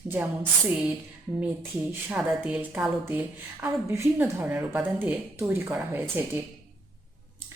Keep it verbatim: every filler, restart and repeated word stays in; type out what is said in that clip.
যেমন সিড, মেথি, সাদা তিল, কালো তিল, আরও বিভিন্ন ধরনের উপাদান দিয়ে তৈরি করা হয়েছে এটি।